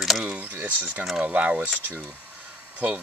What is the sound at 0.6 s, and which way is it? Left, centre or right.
Speech, right.